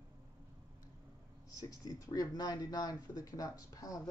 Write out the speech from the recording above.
63 of 99 for the Canucks, Pavel.